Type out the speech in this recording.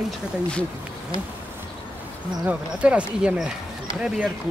Vajíčka, tak ich zlikvidujú, hej? No dobre, a teraz ideme tú prebierku.